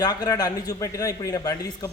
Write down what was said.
జాకరాడ్ అన్ని చూపెట్టినా ఇప్పుడు ఈయన బండి.